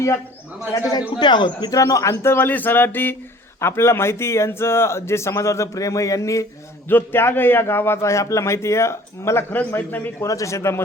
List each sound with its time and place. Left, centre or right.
0.7 s a man's voice: left
1.7 s speech: left
2.2 s a sound: left
3.6 s a man's voice: left
6.8 s a man's voice: left
9.5 s a sound: left
10.2 s speech: left